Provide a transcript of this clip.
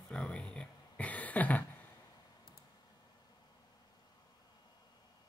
Flower here.